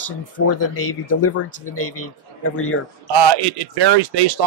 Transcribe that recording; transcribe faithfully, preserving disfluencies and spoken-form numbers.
For the Navy, delivering to the Navy every year? Uh, it, it varies based on.